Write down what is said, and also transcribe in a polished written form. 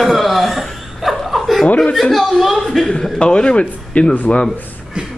I wonder what's in those lumps.